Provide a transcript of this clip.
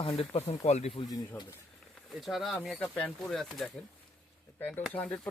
100% কোয়ালিটিফুল জিনিস হবে। এছাড়া আমি একটা প্যান্ট পরে আছি, দেখেন প্যান্টটা হচ্ছে 100।